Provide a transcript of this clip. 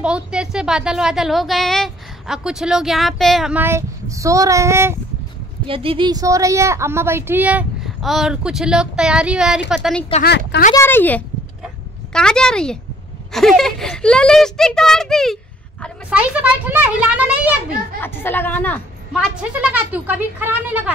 बहुत तेज से बादल वादल हो गए हैं और कुछ लोग यहाँ पे हमारे सो रहे हैं। ये दीदी सो रही है, अम्मा बैठी है और कुछ लोग तैयारी वैयारी पता नहीं कहाँ कहाँ जा रही है, कहाँ जा रही है। ले लिपस्टिक तोड़ दी। अरे मैं सही से बैठना, हिलाना नहीं है अभी। अच्छे से लगाना। मैं अच्छे से लगाती हूँ, कभी खराब नहीं लगा।